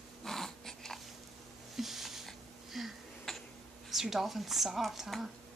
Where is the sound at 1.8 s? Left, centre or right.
Centre.